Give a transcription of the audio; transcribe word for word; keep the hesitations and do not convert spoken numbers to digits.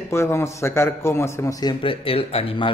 Después vamos a sacar, como hacemos siempre, el animal.